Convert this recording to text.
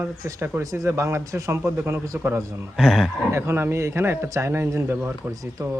চেষ্টা করেছি যে বাংলাদেশের সম্পদ দিয়ে কোনো কিছু করার জন্য। হ্যাঁ হ্যাঁ। এখন আমি এখানে একটা চায়না ইঞ্জিন ব্যবহার করেছি। তো।